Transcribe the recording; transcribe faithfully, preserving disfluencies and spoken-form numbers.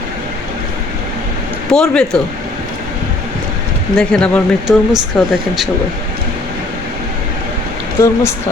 পড়বে তো। দেখেন আমার মেয়ে তরমুজ খাওয়া, দেখেন সবাই তরমুজ খাওয়া।